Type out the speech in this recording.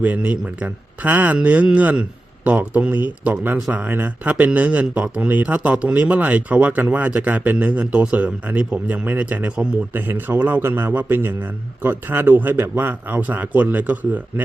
เวณนี้เหมือนกัน ถ้าเนื้อเงินตอกตรงนี้ตอกด้านซ้ายนะ ถ้าเป็นเนื้อเงินตอกตรงนี้ ถ้าตอกตรงนี้เมื่อไหร่เขาว่ากันว่าจะกลายเป็นเนื้อเงินตัวเสริม อันนี้ผมยังไม่แน่ใจในข้อมูล แต่เห็นเขาเล่ากันมาว่าเป็นอย่างนั้น ก็ถ้าดูให้แบบว่าเอาสากลเลยก็คือแนะ